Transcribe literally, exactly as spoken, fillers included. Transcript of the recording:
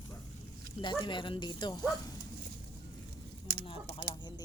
Dati meron dito. Yung napakalaki.